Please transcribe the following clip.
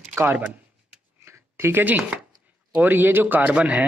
Carbon, ठीक है जी। और ये जो कार्बन है।